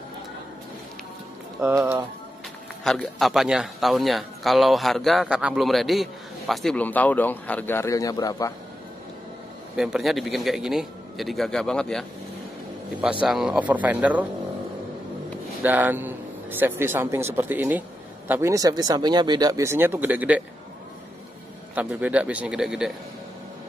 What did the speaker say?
Harga apanya, tahunnya. Kalau harga karena belum ready, pasti belum tahu dong harga realnya berapa. Bempernya dibikin kayak gini, jadi gagah banget ya. Dipasang over fender dan safety samping seperti ini. Tapi ini safety sampingnya beda, biasanya tuh gede-gede. Tampil beda, biasanya gede-gede.